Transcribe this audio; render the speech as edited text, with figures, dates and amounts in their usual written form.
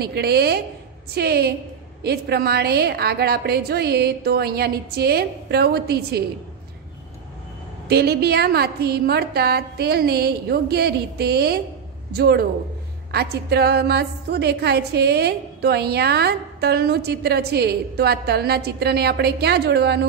નીકળે છે. એ જ પ્રમાણે આગળ આપણે જોઈએ તો અહીંયા નીચે પ્રવૃત્તિ છે. તેલીબિયામાંથી મળતા તેલને યોગ્ય રીતે જોડો. આ ચિત્રમાં શું દેખાય છે? તો અહીંયા તલનું ચિત્ર છે. તો આ તલના ચિત્રને આપણે ક્યાં જોડવાનું?